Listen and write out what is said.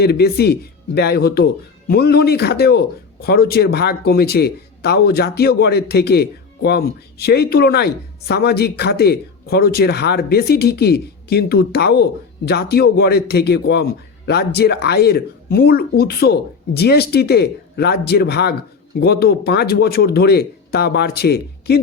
বেশি ব্যয় হতো। মূলধনী খাতেও খরচের ভাগ কমেছে, তাও জাতীয় গড়ের থেকে কম। সেই তুলনায় সামাজিক খাতে খরচের হার বেশি ঠিকই, কিন্তু তাও জাতীয় গড়ের থেকে কম। রাজ্যের আয়ের মূল উৎস জিএসটিতে রাজ্যের ভাগ গত 5 বছর ধরে তা বাড়ছে, কিন্তু।